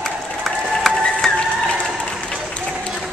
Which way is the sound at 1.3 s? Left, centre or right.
Left.